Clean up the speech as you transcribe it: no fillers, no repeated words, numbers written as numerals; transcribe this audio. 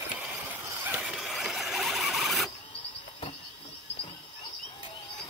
(no speech)